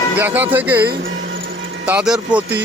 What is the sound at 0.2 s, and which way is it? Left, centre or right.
Speech, centre.